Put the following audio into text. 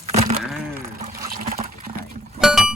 ไข่